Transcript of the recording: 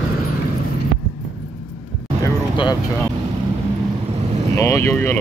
Qué brutal, chamo. No llovió.